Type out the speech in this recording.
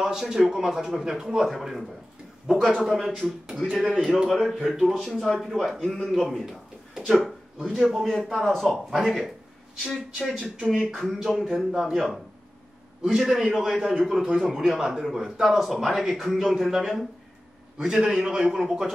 실체 요건만 갖추면 그냥 통과가 돼버리는 거예요. 못 갖췄다면 의제되는 인허가를 별도로 심사할 필요가 있는 겁니다. 즉 의제 범위에 따라서 만약에 실체 집중이 긍정된다면 의제되는 인허가에 대한 요건을 더 이상 논의하면 안 되는 거예요. 따라서 만약에 긍정된다면 의제되는 인허가 요건을 못 갖췄.